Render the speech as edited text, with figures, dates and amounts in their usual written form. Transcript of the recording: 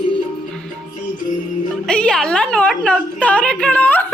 ಎಲ್ಲ ನೋಡ್ ನಗ್ತಾವ್ರೆ ಕಣೋ.